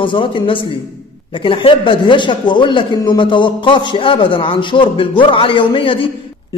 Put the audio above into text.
نظرات الناس ليه. لكن أحب أدهشك وأقول لك إنه ما توقفش أبدا عن شرب الجرعة اليومية دي.